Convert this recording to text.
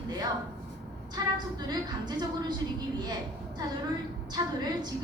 인데요. 차량 속도를 강제적으로 줄이기 위해 차도를 지급.